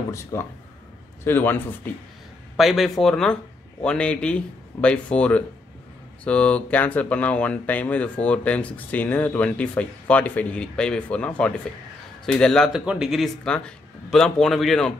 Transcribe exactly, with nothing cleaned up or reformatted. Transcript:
பிடிச்சிக்கலாம். ஸோ இது one fifty. By by ஃபோர்னா one eighty by four. So cancel பண்ணால் one time, இது four time sixteen twenty five forty five degree. Pi by ஃபோர்னா forty five. So இது எல்லாத்துக்கும் டிகிரிஸ்க்கு தான். இப்போ தான் போன வீடியோ நம்ம.